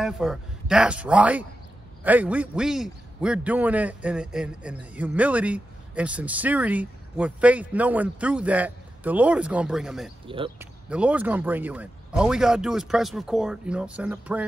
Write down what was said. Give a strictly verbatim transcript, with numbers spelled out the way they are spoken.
Or that's right. Hey, we we we're doing it in, in, in humility and sincerity with faith, knowing through that the Lord is gonna bring them in. Yep. The Lord's gonna bring you in. All we gotta do is press record, you know, send a prayer.